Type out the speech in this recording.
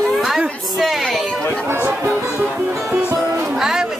I would